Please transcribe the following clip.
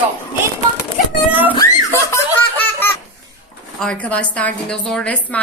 Eyvah, kamera. Arkadaşlar, dinozor resmen.